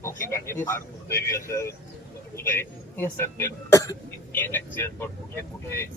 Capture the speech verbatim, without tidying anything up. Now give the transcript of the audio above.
Okay, कारण हे फार दुर्दैवी असं घडू नये. Yes. तर ते इतके ॲक्सिडेंट पण कुठे कुठे.